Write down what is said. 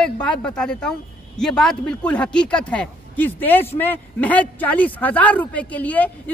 एक बात बता देता हूं, ये बात बिल्कुल हकीकत है कि इस देश में महज 40,000 रुपए के लिए।